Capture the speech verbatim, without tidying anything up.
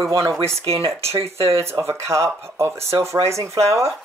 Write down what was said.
We want to whisk in two thirds of a cup of self-raising flour.